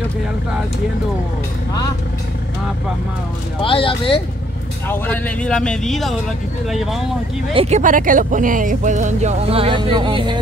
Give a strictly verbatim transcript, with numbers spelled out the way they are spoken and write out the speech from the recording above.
Que ya lo estaba haciendo. Ah, ah, pasmado. Vaya, ve. Ahora le di la medida, la que la llevábamos aquí, ve. Es que para qué lo pone ahí, pues, don John. Yo ya te dije.